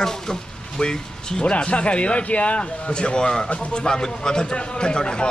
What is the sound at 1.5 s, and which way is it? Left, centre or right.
Speech, left.